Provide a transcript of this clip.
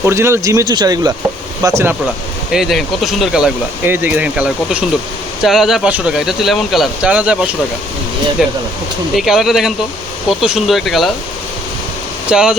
Original Jimmy Choo শাড়িগুলো পাচ্ছেন আপনারা। এই দেখেন কত সুন্দর কালারগুলো, এই যে দেখেন কালার কত সুন্দর, 4500 টাকা। এটা হচ্ছে লেমন কালার, 4500 টাকা। এই কালারটা দেখেন তো কত সুন্দর একটা কালার, 4000।